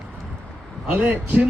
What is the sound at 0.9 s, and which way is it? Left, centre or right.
Speech, right.